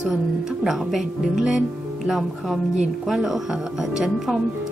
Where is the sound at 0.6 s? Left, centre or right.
Centre.